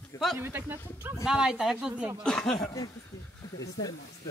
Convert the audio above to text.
My tak na Dawaj, tak jak do zdjęcia.